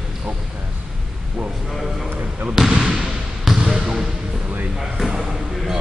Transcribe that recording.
Overpass. Well, elevator going to East LA.